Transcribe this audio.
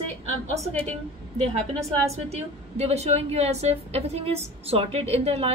I'm also getting their happiness lies with you. They were showing you as if everything is sorted in their life.